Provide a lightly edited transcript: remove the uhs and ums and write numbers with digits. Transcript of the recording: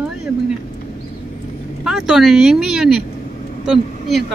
ย เบิ่งเนี่ย ป้า ต้นอันนี้ยังมีอยู่นี่ ต้นอิหยังก็